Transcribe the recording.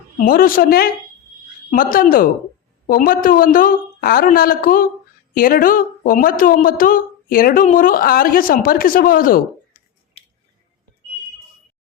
30, ಮತ್ತೊಂದು 9164299236ಗೆ ಸಂಪರ್ಕಿಸಬಹುದು.